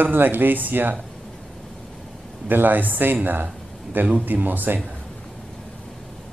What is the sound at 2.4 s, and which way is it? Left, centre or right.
Speech, right.